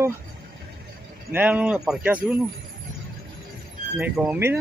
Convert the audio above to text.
Mira, uno parquearse uno. Como mira.